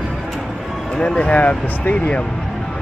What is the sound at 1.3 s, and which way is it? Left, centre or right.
Speech, left.